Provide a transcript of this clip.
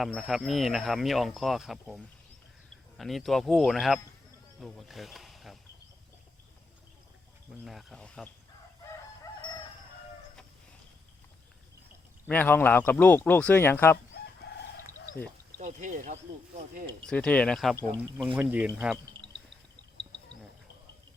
นะครับมีนะครับมีอ่องข้อครับผม อันนี้ตัวผู้นะครับ ลูกบักเถิกครับ เบื้องหน้าขาวครับ แม่ทองหลาวกับลูกลูกซื้ออย่างครับ เจ้าเท่ครับ ลูกเจ้าเท่ ซื้อเท่นะครับ ผมมึงเพิ่นยืนครับ